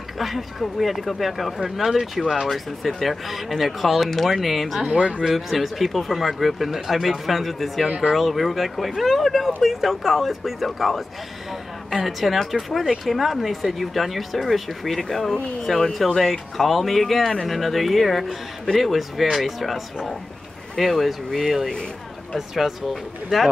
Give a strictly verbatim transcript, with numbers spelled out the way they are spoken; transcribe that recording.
I have to go. We had to go back out for another two hours and sit there. And they're calling more names and more groups. And it was people from our group. And I made friends with this young girl, and we were like going, oh no, please don't call us, please don't call us. And at ten after four, they came out and they said, you've done your service, you're free to go. So until they call me again in another year. But it was very stressful. It was really a stressful. That.